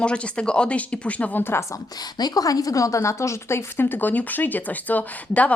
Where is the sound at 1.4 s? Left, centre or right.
Left.